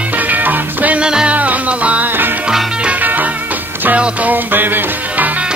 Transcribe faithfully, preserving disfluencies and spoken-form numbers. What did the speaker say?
Spend an hour on the line. Telephone, baby.